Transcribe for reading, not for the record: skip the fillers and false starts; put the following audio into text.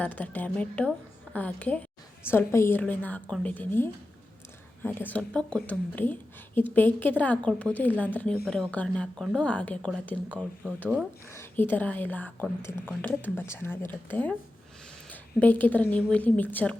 ಅರ್ಧ ಟೊಮೆಟೊ, ಹಾಗೆ ಸ್ವಲ್ಪ ಈರುಳ್ಳಿನ ಹಾಕ್ಕೊಂಡಿದ್ದೀನಿ. ಹಾಗೆ ಸ್ವಲ್ಪ ಕೊತ್ತಂಬರಿ. ಇದು ಬೇಕಿದ್ದರೆ ಹಾಕ್ಕೊಳ್ಬೋದು, ಇಲ್ಲಾಂದರೆ ನೀವು ಬರೀ ಒಗ್ಗರಣೆ ಹಾಕ್ಕೊಂಡು ಹಾಗೆ ಕೂಡ ತಿನ್ಕೊಳ್ಬೋದು. ಈ ಥರ ಎಲ್ಲ ಹಾಕ್ಕೊಂಡು ತಿನ್ಕೊಂಡ್ರೆ ತುಂಬ ಚೆನ್ನಾಗಿರುತ್ತೆ. ಬೇಕಿದ್ದರೆ ನೀವು ಇಲ್ಲಿ ಮಿಕ್ಚರ್.